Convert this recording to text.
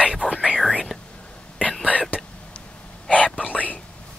They were married and lived happily.